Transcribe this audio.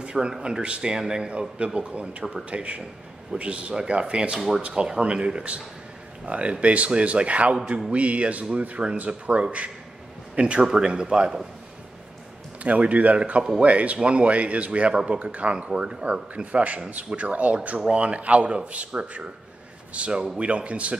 Lutheran understanding of biblical interpretation, which is like a fancy word, it's called hermeneutics. It basically is like, how do we as Lutherans approach interpreting the Bible? And we do that in a couple ways. One way is we have our Book of Concord, our Confessions, which are all drawn out of Scripture. So we don't consider